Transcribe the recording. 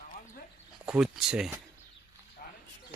ખુશ છે.